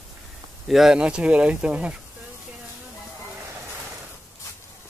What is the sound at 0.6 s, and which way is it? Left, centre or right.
Speech, centre.